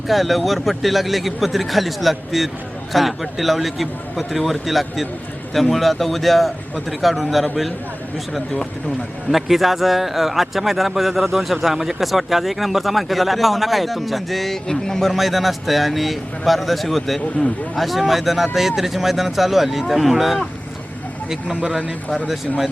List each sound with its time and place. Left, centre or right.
0.1 s a man's voice: centre
9.3 s a man's voice: centre
21.5 s speech: right
22.3 s a man's voice: centre